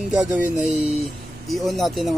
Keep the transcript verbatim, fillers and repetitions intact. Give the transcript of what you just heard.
Gagawin ay i-on natin ang